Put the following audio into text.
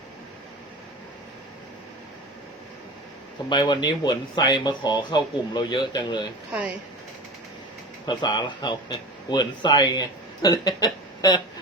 ทำไมวันนี้หวนไซมาขอเข้ากลุ่มเราเยอะจังเลย ใคร ภาษาลาวไงหวนไซไง